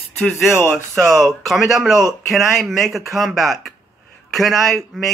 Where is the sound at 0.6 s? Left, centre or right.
Left.